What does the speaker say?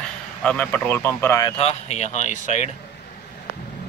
अब मैं petrol pump पर आया था, यहाँ इस साइड।